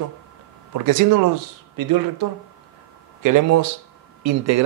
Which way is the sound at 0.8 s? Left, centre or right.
Right.